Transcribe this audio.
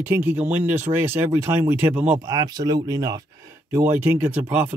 I think he can win this race every time we tip him up? Absolutely not. Do I think it's a profit?